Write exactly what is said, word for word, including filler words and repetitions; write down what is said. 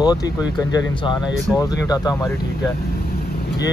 बहुत ही कोई कंजर इंसान है, ये कॉल्स नहीं उठाता हमारी, ठीक है। ये।